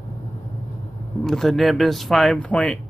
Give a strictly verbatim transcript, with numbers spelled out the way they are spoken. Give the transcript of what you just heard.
The nib is five point.